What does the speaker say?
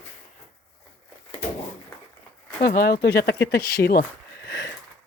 Ага, ото ж я таки тащила.